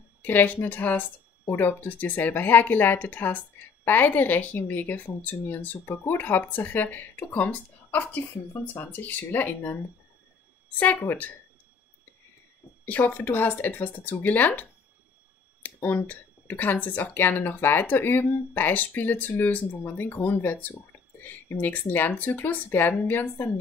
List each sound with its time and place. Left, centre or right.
0.2 s speech: left
10.8 s speech: left
12.8 s speech: left
15.6 s speech: left